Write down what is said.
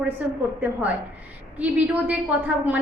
পরিশ্রম করতে হয়, কি ভিডিও দিয়ে কথা।